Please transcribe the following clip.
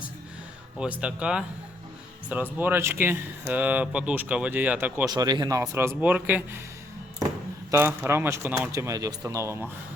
Ось така з розборочки. Подушка водія також оригінал з розборки. Та рамочку на мультимедіа встановимо.